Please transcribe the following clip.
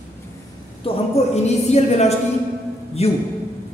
तो हमको initial velocity u।